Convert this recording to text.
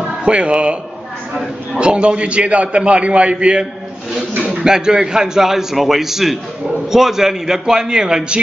汇合，通通去接到灯泡另外一边，那你就会看出来它是怎么回事。或者你的观念很清。